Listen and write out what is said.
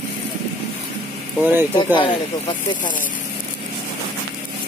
और एक तो खा रहा है, देखो पत्ते खा रहा है।